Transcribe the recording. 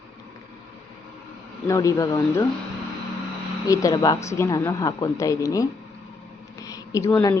ನೋಡಿ, ಇವಾಗ ಒಂದು ಈ ಥರ ಬಾಕ್ಸಿಗೆ ನಾನು ಹಾಕ್ಕೊತಾ ಇದ್ದೀನಿ. ಇದು ನನಗೆ.